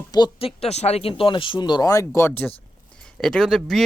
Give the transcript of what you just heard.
প্রত্যেকটা শাড়ি কিন্তু অনেক সুন্দর, অনেক গর্জিয়াস। এটা কিন্তু বিয়ে।